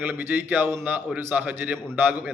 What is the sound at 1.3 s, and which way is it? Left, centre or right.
Speech, right.